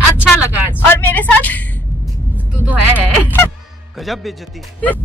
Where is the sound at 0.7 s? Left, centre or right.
Left.